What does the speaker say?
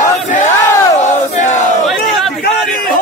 जिलाधिकारी।